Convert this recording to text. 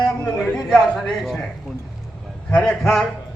એમનું નિધિધ્યાસન એ છે. ખરેખર.